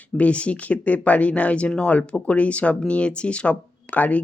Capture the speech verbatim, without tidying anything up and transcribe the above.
বেশি খেতে পারি না, ওই জন্য অল্প করেই সব নিয়েছি। সব কারি।